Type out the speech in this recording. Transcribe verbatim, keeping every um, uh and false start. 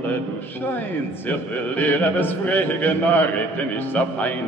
Du scheinst, ich will dir etwas fragen, na red nicht so fein.